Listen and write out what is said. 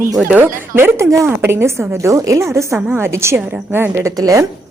போது நிறுத்துங்க அப்படின்னு சொன்னதும் எல்லாரும் செம அதிர்ச்சி ஆறாங்க அந்த இடத்துல.